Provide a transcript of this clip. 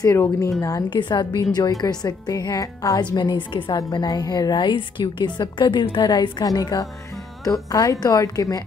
इसे रोगनी नान के साथ भी इंजॉय कर सकते हैं। आज मैंने इसके साथ बनाए हैं राइस, क्योंकि सबका दिल था राइस खाने का, तो I thought कि मैं